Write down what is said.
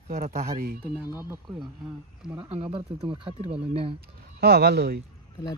করা তাহারি। তুমি আঙ্গা আব্বা কইও, হ্যাঁ তোমার আঙ্গা আব্বার তো তোমার খাতির ভালো না? হ্যাঁ ভালোই। তাহলে।